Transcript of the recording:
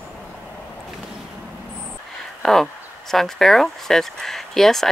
Oh, Song Sparrow says, yes, I